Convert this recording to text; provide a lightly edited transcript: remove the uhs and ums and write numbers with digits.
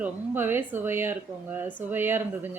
ரொம்பவே சுவையாக இருக்குங்க. சுவையாக இருந்ததுங்க.